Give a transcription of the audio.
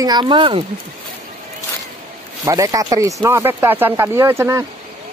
Amang. Bade ka Trisno abek teh acan ka dieu cenah.